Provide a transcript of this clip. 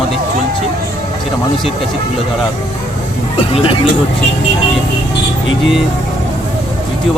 আমাদের চলছে, সেটা মানুষের কাছে তুলে ধরছে। এই যে তৃতীয়।